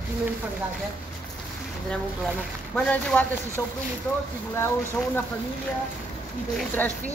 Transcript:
Aquí m'he enfangat, eh? Tindrem un problema. Bueno, és igual que si sou promotors, si voleu, sou una família i teniu tres fills.